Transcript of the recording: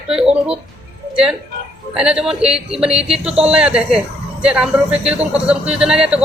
একটাই অনুরোধ যে তাই না, যেমন এই মানে এটি একটু তল্লায়া দেখে যে আমরা উপরে কীরকম কথা। যেমন কিছুদিন আগে একটা।